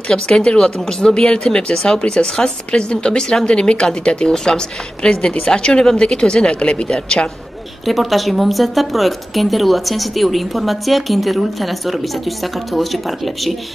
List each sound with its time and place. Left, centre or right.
0.1 s speech: left
3.5 s speech: left
6.6 s speech: left
7.8 s a woman's voice: centre